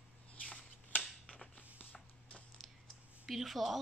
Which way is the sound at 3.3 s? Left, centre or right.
Centre.